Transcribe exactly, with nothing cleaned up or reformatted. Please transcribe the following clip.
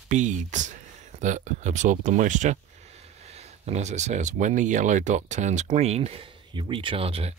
beads that absorb the moisture. And as it says, when the yellow dot turns green, you recharge it.